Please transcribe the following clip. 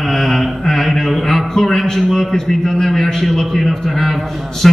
You know, our core engine work has been done there. We actually are lucky enough to have some.